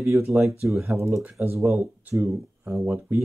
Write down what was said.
Maybe you'd like to have a look as well to what we